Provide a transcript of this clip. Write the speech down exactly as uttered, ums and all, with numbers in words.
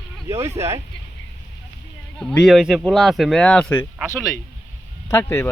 বিয়ে হইছে আয়? বিয়ে হয়েছে, পোলা আছে, মেয়ে আছে। আসলেই? থাকতেই পারে।